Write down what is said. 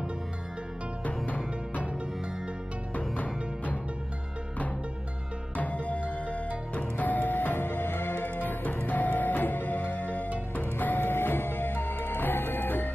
(no speech)